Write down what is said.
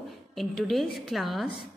In today's class,